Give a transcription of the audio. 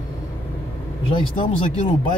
Já estamos aqui no